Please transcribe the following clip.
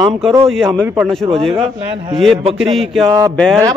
काम करो, ये हमें भी पढ़ना शुरू हो जाएगा। ये बकरी क्या बैल।